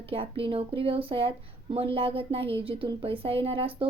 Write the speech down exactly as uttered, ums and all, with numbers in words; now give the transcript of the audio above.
की आपली नोकरी व्यवसायात मन लागत नाही. जिथून पैसा येणार असतो.